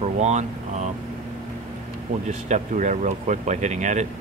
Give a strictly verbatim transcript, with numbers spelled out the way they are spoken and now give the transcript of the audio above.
One. Uh, we'll just step through that real quick by hitting edit.